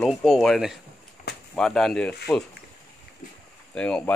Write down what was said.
Lumpur hari ni. Badan dia. Puh. Tengok.